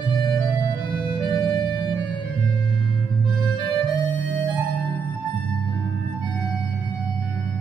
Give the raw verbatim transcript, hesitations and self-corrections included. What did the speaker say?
(no speech)